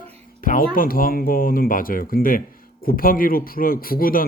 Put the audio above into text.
9번 더한 거는 맞아요. 근데 곱하기로 풀어 구구단.